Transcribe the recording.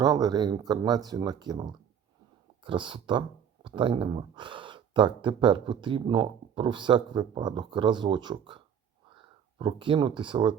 Реінкарнацію накинули. Красота, питань нема. Так, тепер потрібно про всяк випадок разочок прокинутися, але.